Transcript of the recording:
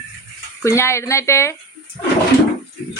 കുഞ്ഞാ എഴുന്നേറ്റേ.